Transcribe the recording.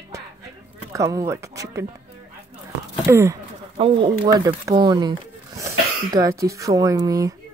Come with the chicken. I want the bunny. You guys destroy me.